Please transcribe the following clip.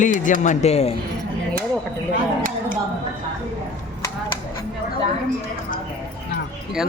విద్యమ్మ అంటే ఏదో ఒకటి.